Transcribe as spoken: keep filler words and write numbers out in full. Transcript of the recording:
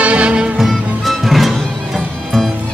(no speech)